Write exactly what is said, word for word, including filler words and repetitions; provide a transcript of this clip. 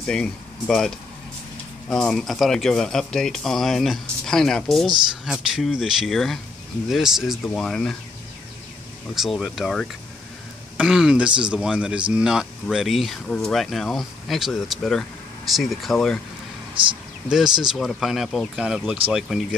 Thing, but um, I thought I'd give an update on pineapples. I have two this year. This is the one, looks a little bit dark. This is the one that is not ready right now. Actually, that's better. See the color. This is what a pineapple kind of looks like when you get